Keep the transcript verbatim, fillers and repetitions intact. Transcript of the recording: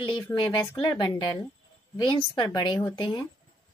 Leaf में vascular bundle veins पर बड़े होते हैं।